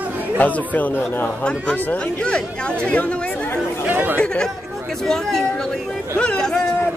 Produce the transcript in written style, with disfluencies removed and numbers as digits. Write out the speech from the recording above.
How's it feeling right now? 100%? I'm good. I'll tell you on the way there. Because walking really does it.